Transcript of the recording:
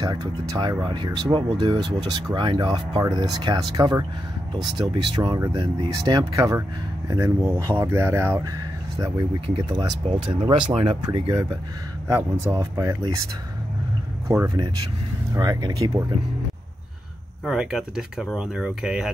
With the tie rod here. So what we'll do is we'll just grind off part of this cast cover. It'll still be stronger than the stamped cover, and then we'll hog that out so that way we can get the last bolt in. The rest line up pretty good, but that one's off by at least a quarter of an inch. All right, gonna keep working. All right, got the diff cover on there okay.